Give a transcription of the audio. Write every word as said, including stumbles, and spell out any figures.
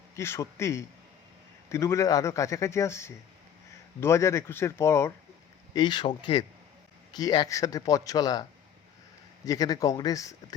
কি সত্যি তৃণমূলের আরও কাছাকাছি আসছে? দু হাজার একুশের পর এই সংকেত কি একসাথে পথ চলা, যেখানে কংগ্রেস?